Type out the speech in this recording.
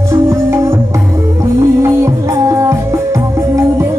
Biarlah aku.